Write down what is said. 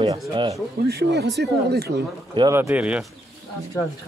كل شوية خاص يكون غليظ شوية. يلا دير يلا.